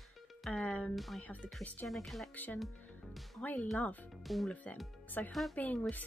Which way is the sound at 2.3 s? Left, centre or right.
Left.